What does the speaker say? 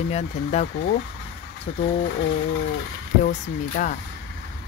된다고 저도 배웠습니다.